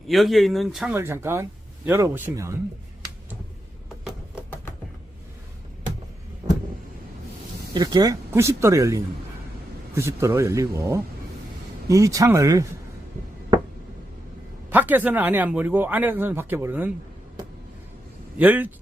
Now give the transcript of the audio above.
여기에 있는 창을 잠깐 열어보시면 이렇게 90도로 열리는 겁니다. 90도로 열리고 이 창을 밖에서는 안에 안 보이고 안에서는 밖에 보이는.